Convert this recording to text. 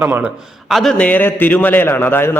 ക്ഷേത്രമാണ്. അത് നേരെ തിരുമലയിലാണ്. അതായത്